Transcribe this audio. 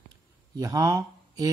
यहाँ